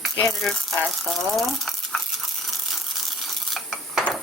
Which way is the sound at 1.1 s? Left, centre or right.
Centre.